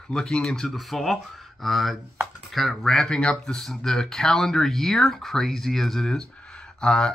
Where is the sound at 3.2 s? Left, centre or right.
Left.